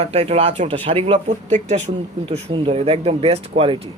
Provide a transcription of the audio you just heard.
এটা হলো আঁচলটা। শাড়িগুলো প্রত্যেকটা কিন্তু সুন্দর, এটা একদম বেস্ট কোয়ালিটি।